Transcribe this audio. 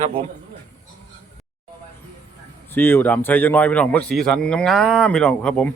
ครับผม ซีอิ๊วดำใส่จังน้อยพี่น้องมันสีสันงามๆพี่น้องครับผม